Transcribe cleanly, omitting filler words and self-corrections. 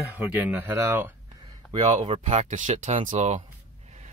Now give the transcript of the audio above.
We're getting to head out. We all overpacked a shit ton, so.